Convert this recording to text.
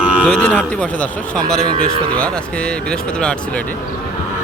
দুই দিন হাটটি বসে দর্শক, সোমবার এবং বৃহস্পতিবার। আজকে বৃহস্পতিবার হাট ছিল এটি।